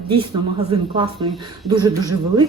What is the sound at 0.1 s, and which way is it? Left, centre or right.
A woman's voice, centre.